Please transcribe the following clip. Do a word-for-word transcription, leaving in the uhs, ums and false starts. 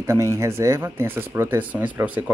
Também em reserva, tem essas proteções para você colocar.